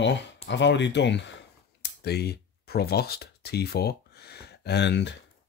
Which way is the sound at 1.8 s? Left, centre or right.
Left.